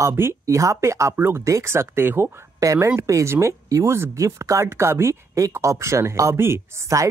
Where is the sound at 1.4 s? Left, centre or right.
Right.